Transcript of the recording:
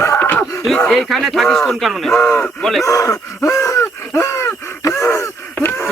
তুই এইখানে থাকিস কোন কারণে বলে?